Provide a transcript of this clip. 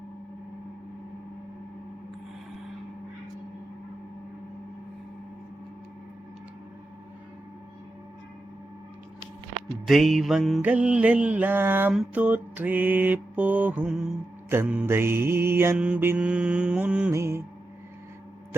தெய்வங்கள் எல்லாம் தோற்றே போகும் தந்தை அன்பின் முன்னே.